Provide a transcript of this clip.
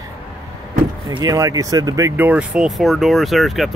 Again, like I said, the big doors, full four doors there. It's got the